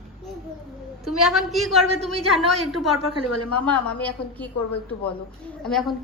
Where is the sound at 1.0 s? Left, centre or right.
Centre.